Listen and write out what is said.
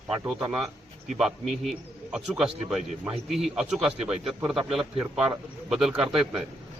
पाठवताना ती बातमी ही अचूक असली पाहिजे, माहिती ही अचूक असली पाहिजे. त्यात परत आपल्याला फेरफार बदल करता येत नाही.